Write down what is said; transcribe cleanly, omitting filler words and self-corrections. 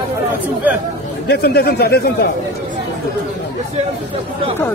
Desann, desann sa, desann sa.